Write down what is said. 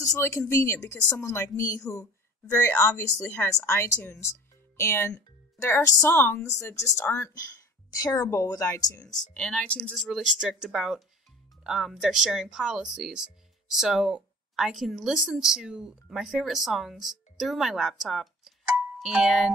It's really convenient because someone like me who very obviously has iTunes, and there are songs that just aren't pairable with iTunes, and iTunes is really strict about their sharing policies. So I can listen to my favorite songs through my laptop and